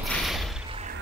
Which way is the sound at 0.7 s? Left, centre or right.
Centre.